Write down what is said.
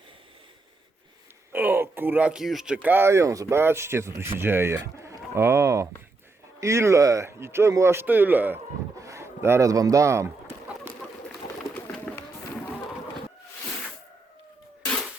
O, kuraki już czekają. Zobaczcie, co tu się dzieje. O, ile i czemu aż tyle? Zaraz wam dam.